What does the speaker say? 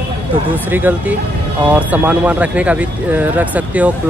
तो दूसरी गलती। और सामान वामान रखने का भी रख सकते हो।